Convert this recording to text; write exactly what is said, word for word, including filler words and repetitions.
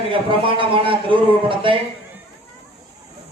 மிக பிரமாண்டமான திருவுருவப் படத்தை.